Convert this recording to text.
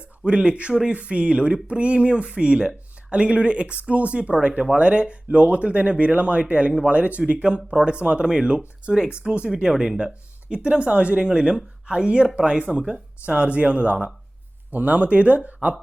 ഒരു luxury feel, ഒരു premium feel, അല്ലെങ്കിൽ ഒരു എക്സ്ക്ലൂസീവ് പ്രോഡക്റ്റ്, വളരെ ലോകത്തിൽ തന്നെ വിരളമായിട്ട് അല്ലെങ്കിൽ വളരെ ചുരുക്കം പ്രോഡക്ട്സ് മാത്രമേ ഉള്ളൂ. സോ ഒരു എക്സ്ക്ലൂസിവിറ്റി അവിടെയുണ്ട്. ഇത്തരം സാഹചര്യങ്ങളിലും ഹയർ പ്രൈസ് നമുക്ക് ചാർജ് ചെയ്യാവുന്നതാണ്. ഒന്നാമത്തേത് ആ.